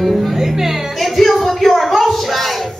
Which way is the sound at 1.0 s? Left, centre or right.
Centre.